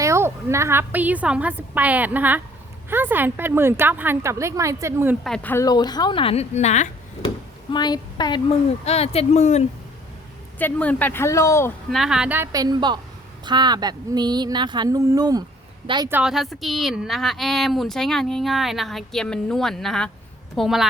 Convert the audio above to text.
ลนะคะ ปี 2018 นะคะ 589,000 กับเลขไมล์78,000 โลเท่านั้นนะ ไมล์80,000 เออ70,000 78,000 โลนะคะ ได้เป็นเบาะผ้าแบบนี้นะคะ นุ่มๆ ได้จอ touch screen นะคะ แอร์หมุนใช้งานง่ายๆนะคะ เกียร์ manual นะคะพวงมาลัย